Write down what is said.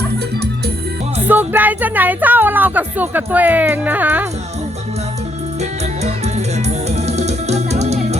สุขใดจะไหนเท่าเรากับสุขกับตัวเองนะคะ